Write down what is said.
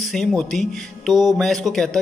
Same होती तो मैं इसको कहता।